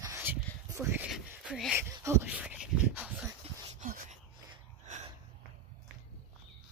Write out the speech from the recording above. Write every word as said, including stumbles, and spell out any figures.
Frick, frick, holy frick, holy frick, holy frick.